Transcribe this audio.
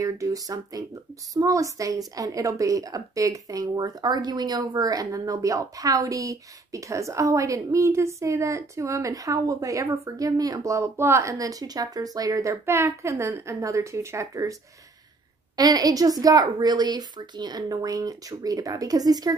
Or do something, the smallest things, and it'll be a big thing worth arguing over, and then they'll be all pouty because, oh, I didn't mean to say that to him, and how will they ever forgive me, and blah, blah, blah, and then 2 chapters later, they're back, and then another 2 chapters, and it just got really freaking annoying to read about because these characters